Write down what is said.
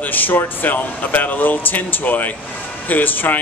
A short film about a little Tintoy who is trying